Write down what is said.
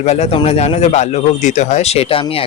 সকালবেলা তোমরা জানো যে বাল্যভোগ দিতে হয়, সেটা আমি।